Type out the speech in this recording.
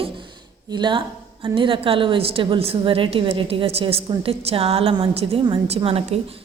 ఇలా అన్ని రకాల వెజిటేబుల్స్ వెరైటీ వెరైటీగా చేసుకుంటే చాలా మంచిది. మంచి మనకి.